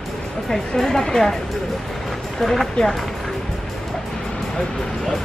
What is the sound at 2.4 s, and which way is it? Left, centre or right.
Speech, centre.